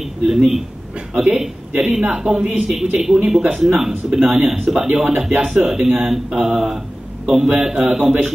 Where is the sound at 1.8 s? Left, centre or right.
Right.